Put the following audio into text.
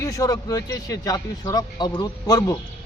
সড়ক রয়েছে সে জাতীয় সড়ক অবরোধ করব।